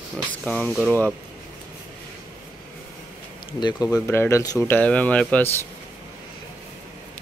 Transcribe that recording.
बस काम करो आप। देखो भाई ब्राइडल सूट आया हुआ है हमारे पास।